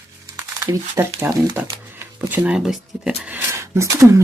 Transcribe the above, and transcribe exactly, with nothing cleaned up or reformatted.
Від тертя він так починає блистіти. Наступним.